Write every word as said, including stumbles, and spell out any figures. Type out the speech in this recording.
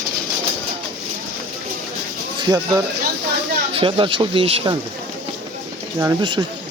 Fiyatlar fiyatlar çok değişkendi. Yani bir sürü.